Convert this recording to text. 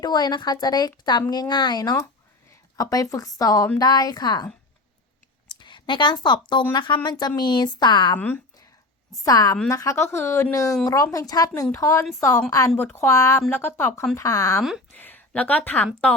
ด้วยนะคะ จะได้จำง่ายๆเนาะ เอาไปฝึกซ้อมได้ค่ะ ในการสอบตรงนะคะ มันจะมี3 3นะคะ ก็คือ 1 ร้องเพลงชาติ 1 ท่อน 2 อ่านบทความ แล้วก็ตอบคำถาม แล้วก็ถามตอบ